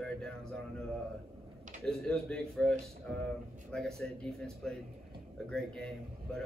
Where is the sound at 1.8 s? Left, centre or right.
Centre.